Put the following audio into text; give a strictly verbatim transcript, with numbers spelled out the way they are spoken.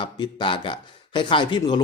ปิดตากะคล้ายๆพิมพ์เขา